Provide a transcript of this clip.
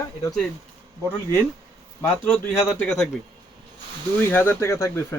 এটা হচ্ছে bottle green, মাত্র 2000 টাকা থাকবে, 2000 টাকা থাকবে ফ্রেন্ড।